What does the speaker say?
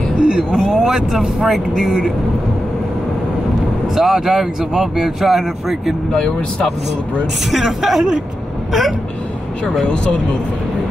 What the frick, dude? Stop driving so bumpy. I'm trying to freaking. No, you want me to stop in the middle of the bridge? Cinematic. Sure, man. We'll stop in the middle of the fucking bridge.